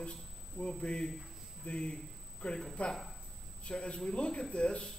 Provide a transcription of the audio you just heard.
Will be the critical path. So as we look at this,